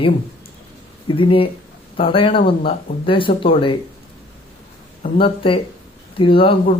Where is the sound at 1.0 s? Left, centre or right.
Left.